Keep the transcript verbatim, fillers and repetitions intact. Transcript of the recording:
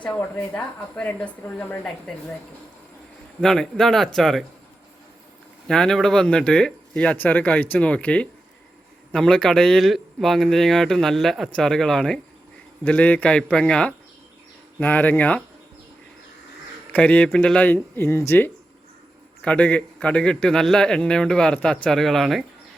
Order ചെയ്താൽ അപ്പോൾ രണ്ട് ദിവസത്തിനുള്ളിൽ നമ്മൾ ഉണ്ടാക്കി തരുന്നതായിരിക്കും. ഇതാണ് ഇതാണ് അച്ചാറ്. ഞാനിവിടെ വന്നിട്ട് ഈ അച്ചാർ കഴിച്ചു നോക്കി. നമ്മൾ കടയിൽ വാങ്ങുന്നതിനെക്കാട്ടും നല്ല അച്ചാറുകളാണ്. ഇതിൽ കയ്പ്പങ്ങ, നാരങ്ങ, കരിവേപ്പിന്റെ ഇല, ഇഞ്ചി, കടുക് കടുകിട്ട് നല്ല എണ്ണ കൊണ്ട് വാർത്ത അച്ചാറുകളാണ്.